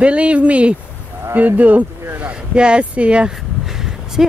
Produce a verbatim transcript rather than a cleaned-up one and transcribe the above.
Believe me, you do. Yeah, see ya. See.